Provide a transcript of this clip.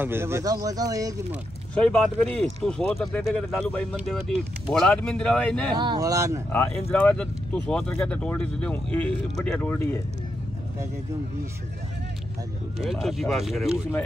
बताओ, बताओ, एक ही। सही बात करी, तू 100 तर दे दे के लालू भाई मन देवे थी, भोला आदमी इंदिरावा इने। हाँ। भोला ने। हाँ, इंदिरावा तो तू 100 तर कहते टोलड़ी दे दूं, ये बढ़िया टोलड़ी है। पैसे दूं 20,000। तो की बात करे। 20 में।